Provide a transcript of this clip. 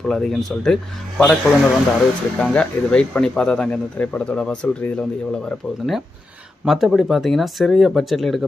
அதிகம்னு சொல்லிட்டு படக்குழுவினர் வந்து அறிவிச்சிருக்காங்க. இது வெயிட் பண்ணி பார்த்தா தாங்க இந்த திரைப்படத்தோட வசூல் ரீதியில் வந்து எவ்வளோ வரப்போகுதுன்னு. மற்றபடி பார்த்தீங்கன்னா சிறிய பட்ஜெட்டில் எடுக்க.